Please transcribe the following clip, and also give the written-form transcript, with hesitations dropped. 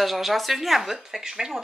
Genre, j'en suis venue à bout, fait que je suis bien contente.